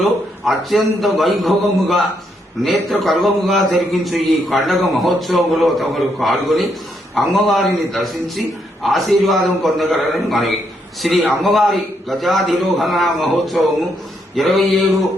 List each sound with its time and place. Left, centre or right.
0.0 s a man's voice: centre